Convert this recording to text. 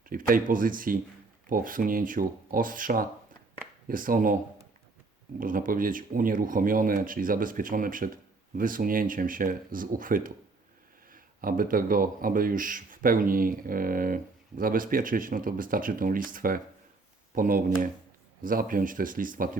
Czyli w tej pozycji po wsunięciu ostrza jest ono, można powiedzieć, unieruchomione, czyli zabezpieczone przed wysunięciem się z uchwytu. Aby już w pełni zabezpieczyć, no to wystarczy tą listwę ponownie zapiąć. To jest listwa typu